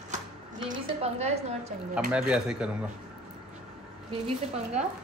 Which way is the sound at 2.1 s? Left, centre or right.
Centre.